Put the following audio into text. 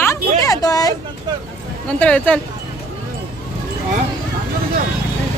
कुठे येतोय? नंतर ये, चल.